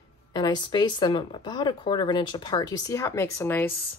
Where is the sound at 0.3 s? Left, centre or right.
Centre.